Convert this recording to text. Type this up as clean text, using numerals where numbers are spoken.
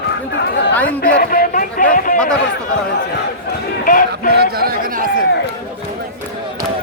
কিন্তু আইন দিয়ে সেটাকে বাধাগ্রস্ত করা হয়েছে। আপনারা যারা এখানে আছেন।